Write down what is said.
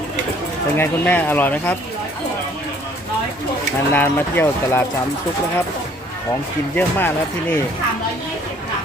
เป็นไงคุณแม่อร่อยไหมครับ นานๆมาเที่ยวตลาดสามชุกนะครับ ของกินเยอะมากนะครับที่นี่ 320ค่ะ